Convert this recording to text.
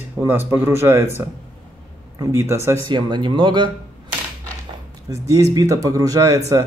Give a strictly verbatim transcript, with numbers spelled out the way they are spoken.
У нас погружается бита совсем на немного. Здесь бита погружается.